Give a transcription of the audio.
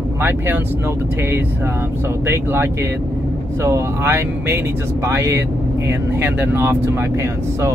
My parents know the taste, so they like it. So I mainly just buy it and hand it off to my parents. So.